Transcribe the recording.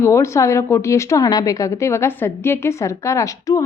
7,000 ಕೋಟಿಯಷ್ಟು ಹಣ ಬೇಕಾಗುತ್ತೆ. ಇವಾಗ ಸದ್ಯಕ್ಕೆ ಸರ್ಕಾರ ಅಷ್ಟು.